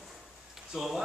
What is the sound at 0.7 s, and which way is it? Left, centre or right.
Speech, centre.